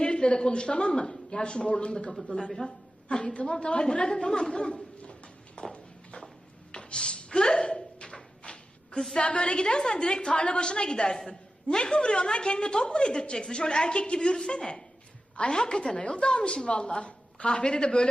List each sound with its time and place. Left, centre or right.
0.0 s a woman's voice: left
2.6 s a sound: left
3.3 s a woman's voice: left
5.7 s walk: left
6.7 s a sound: left
9.1 s a woman's voice: left
10.3 s a woman's voice: left
11.2 s a sound: left
11.8 s a woman's voice: left